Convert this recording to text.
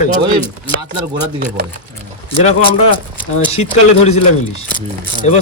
ওই মাতলার গোড়ার দিকে পড়ে। যেরকম আমরা শীতকালে ধরেছিলাম ইলিশ, এবার।